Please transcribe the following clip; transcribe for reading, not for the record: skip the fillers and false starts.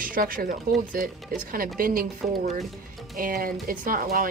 Structure that holds it is kind of bending forward, and it's not allowing